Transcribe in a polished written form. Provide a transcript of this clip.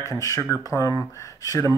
And sugar plum.